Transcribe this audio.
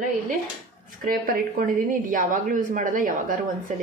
ಇಲ್ಲಿ ಸ್ಕ್ರೇಪರ್ ಇಟ್ಕೊಂಡಿದ್ದೀನಿ. ಇದು ಯಾವಾಗಲೂ ಯೂಸ್ ಮಾಡಲ್ಲ, ಯಾವಾಗಾರು ಒಂದ್ಸಲಿ.